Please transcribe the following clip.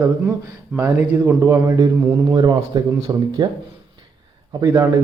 അതൊന്ന് മാനേജ് ചെയ്ത് കൊണ്ടുപോകാൻ വേണ്ടി ഒരു 3-3.5 മാസത്തേക്കൊന്ന് ശ്രമിക്കുക. അപ്പോൾ ഇതാണ്.